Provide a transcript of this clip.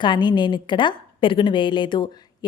కానీ నేను ఇక్కడ పెరుగును వేయలేదు.